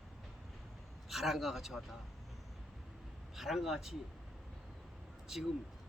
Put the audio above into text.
바람과 같이 왔다. 바람과 같이 지금.